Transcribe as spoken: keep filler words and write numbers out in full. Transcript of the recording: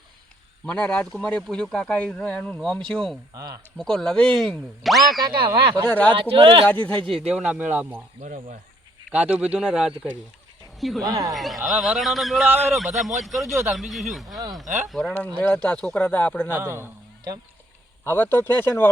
મને રાજકુમારીએ પૂછ્યું, કાકા, એનું એનું નામ શું? હા. મુકો લવિંગ. વાહ કાકા વાહ. બધા રાજકુમારી રાજી થઈ ગઈ દેવના મેળામાં. બરોબર. કાધું બીધું ને રાજ કર્યું. હવે વરણાનો મેળો આવે રહ્યો, બધા મોજ કરજો તાર, બીજું શું? હે? વરાણાનો મેળા તો આ છોકરા તો આપણે ના થયા. કેમ? હવે તો ફેશન.